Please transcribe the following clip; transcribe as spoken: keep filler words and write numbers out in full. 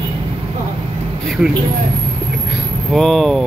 Beautiful. Whoa.